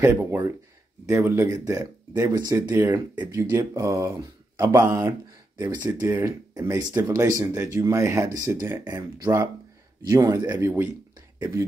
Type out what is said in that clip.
Paperwork, they would look at that. They would sit there, if you get a bond, they would sit there and make stipulations that you might have to sit there and drop urines every week. If you